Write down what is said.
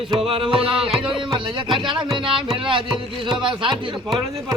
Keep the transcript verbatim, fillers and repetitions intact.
శోభనమున. ఐదోది మల్లయ్య కళ్యాణమేనా మేడలాదేవికి శోభ సాటి. పౌర్ణమి.